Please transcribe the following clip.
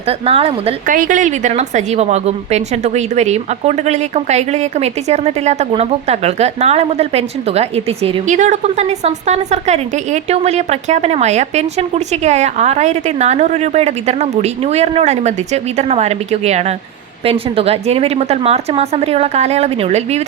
നാളെ മുതൽ കൈകളിൽ വിതരണം സജീവമാകും. പെൻഷൻ തുക ഇതുവരെയും അക്കൗണ്ടുകളിലേക്കും കൈകളിലേക്കും എത്തിച്ചേർന്നിട്ടില്ലാത്ത ഗുണഭോക്താക്കൾക്ക് നാളെ മുതൽ പെൻഷൻ തുക എത്തിച്ചേരും. ഇതോടൊപ്പം തന്നെ സംസ്ഥാന സർക്കാരിന്റെ ഏറ്റവും വലിയ പ്രഖ്യാപനമായ പെൻഷൻ കുടിശ്ശികയായ 6400 രൂപയുടെ വിതരണം കൂടി ന്യൂ ഇയറിനോടനുബന്ധിച്ച് വിതരണം ആരംഭിക്കുകയാണ്. പെൻഷൻ തുക ജനുവരി മുതൽ മാർച്ച് മാസം വരെയുള്ള കാലയളവിനുള്ളിൽ വിവിധ